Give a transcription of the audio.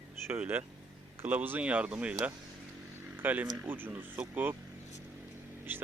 Şöyle kılavuzun yardımıyla kalemin ucunu sokup işte.